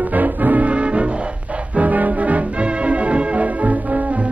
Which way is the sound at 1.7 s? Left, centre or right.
Right.